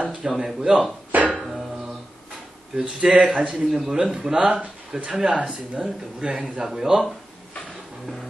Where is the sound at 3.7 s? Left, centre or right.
Centre; by 6.6 s right.